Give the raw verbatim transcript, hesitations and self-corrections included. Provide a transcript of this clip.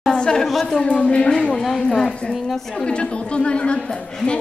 人も犬もなんかみんな好き。ちょっと大人になったんだよね。